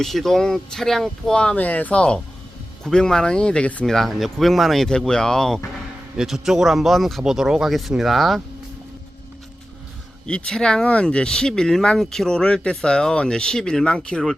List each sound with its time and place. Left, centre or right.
0.0 s speech: centre
1.4 s speech: centre
3.8 s speech: centre
6.1 s speech: centre
10.2 s speech: centre